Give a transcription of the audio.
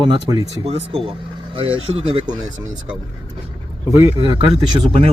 Нацполіцію. Обов'язково. А що тут не виконується, мені цікаво. Ви кажете, що зупинили.